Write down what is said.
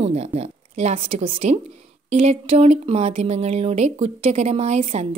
Last question, electronic മാധ്യമങ്ങളിലൂടെ കുറ്റകരമായ